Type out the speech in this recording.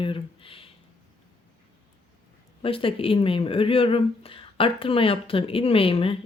Baştaki ilmeğimi örüyorum. Arttırma yaptığım ilmeğimi